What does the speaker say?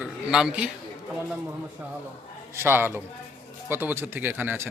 নাম কি? আমার নাম মোহাম্মদ শাহ আলম। শাহ আলম। কত বছর থেকে এখানে আছেন?